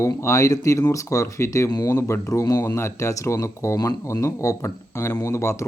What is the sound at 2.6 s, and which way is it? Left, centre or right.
Speech, left.